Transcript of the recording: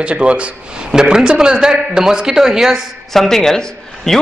Which it works. The principle is that the mosquito hears something else, you